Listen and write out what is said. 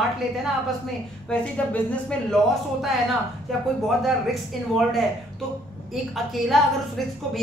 लेते हैं ना आपस में, वैसे जब बिजनेस में लॉस होता है ना या कोई बहुत ज्यादा रिस्क इन्वॉल्व है, तो एक अकेला अगर उस रिस्क को।